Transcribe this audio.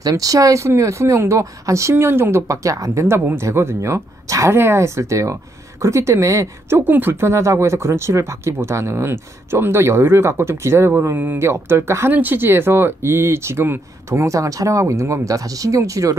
그다음에 치아의 수명도 한 10년 정도밖에 안 된다 보면 되거든요. 잘해야 했을 때요. 그렇기 때문에 조금 불편하다고 해서 그런 치료를 받기보다는 좀 더 여유를 갖고 좀 기다려보는 게 어떨까 하는 취지에서 이 지금 동영상을 촬영하고 있는 겁니다. 사실 신경치료를.